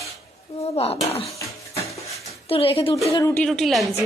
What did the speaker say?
ও বাবা, তো রেখে দূর থেকে রুটি রুটি লাগছে।